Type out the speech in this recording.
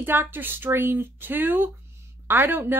Doctor Strange 2. I don't know.